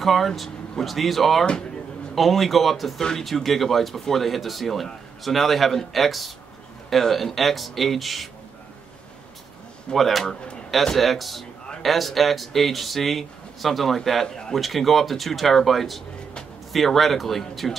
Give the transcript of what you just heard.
Cards, which these are, only go up to 32 gigabytes before they hit the ceiling. So now they have an XH, whatever, SXHC, something like that, which can go up to 2 terabytes, theoretically 2